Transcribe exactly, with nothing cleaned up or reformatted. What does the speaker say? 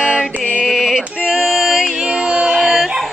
Birthday to you.